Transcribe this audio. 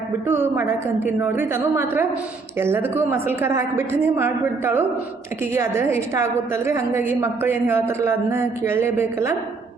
ಹಾಕ್ಬಿಟ್ಟು ಮಾಡಾಕಂತೀನಿ ನೋಡ್ರಿ. ತನು ಮಾತ್ರ ಎಲ್ಲದಕ್ಕೂ ಮಸಾಲೆ ಖಾರ ಹಾಕಿಬಿಟ್ಟೇ ಮಾಡಿಬಿಡ್ತಾಳು. ಆಕೆಗೆ ಅದು ಇಷ್ಟ ಆಗುತ್ತಲ್ರಿ. ಹಾಗಾಗಿ ಮಕ್ಕಳು ಏನು ಹೇಳ್ತಾರಲ್ಲ ಅದನ್ನ ಕೇಳಲೇಬೇಕಲ್ಲ.